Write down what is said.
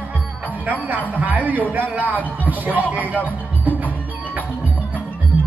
น้ำหนักหายไปอยู่ด้านล่างโอเคครับ